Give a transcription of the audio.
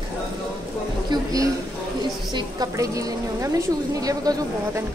क्योंकि इससे कपड़े गीले नहीं होंगे। हमने शूज़ नहीं लिया because वो बहुत।